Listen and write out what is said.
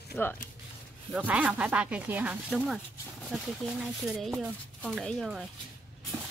Rồi. Rồi phải không? Phải ba cây kia hả? Đúng rồi. Ba cây kia nay chưa để vô, con để vô rồi.